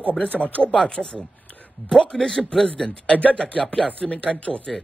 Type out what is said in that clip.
Kwabena sɛ matwɛ ba asɔfo Block Nation President Agya Jackie Appiah ase menka nkyerɛw sɛ.